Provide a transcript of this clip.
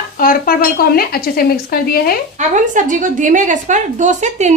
और परवल को हमने अच्छे से मिक्स कर दिया है। अब हम सब्जी को धीमे गैस पर 2 से 3